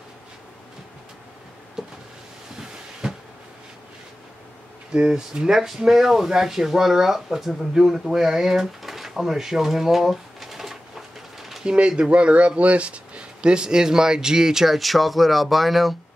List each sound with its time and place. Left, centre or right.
1.8 s power windows: centre
3.0 s a sound: centre
4.9 s speech: centre
8.0 s drawer open or close: centre
11.6 s speech: centre